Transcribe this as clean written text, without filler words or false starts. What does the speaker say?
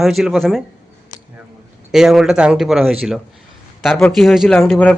হয়েছিল প্রথমে? এই আঙুলটাতে আংটি পরা হয়েছিল। তারপর কি হয়েছিল আংটি পরার?